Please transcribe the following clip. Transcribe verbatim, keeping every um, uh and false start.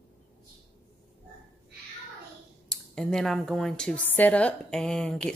And then I'm going to set up and get